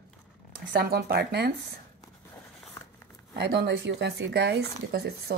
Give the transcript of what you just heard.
Some compartments. I don't know if you can see, guys, because it's so